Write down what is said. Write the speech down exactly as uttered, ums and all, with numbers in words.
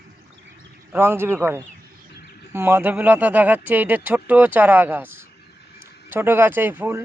রংজীবী করে। মাধবীলতা দেখাচ্ছে, এটা ছোট্ট চারা গাছ, ছোট গাছ এই ফুল।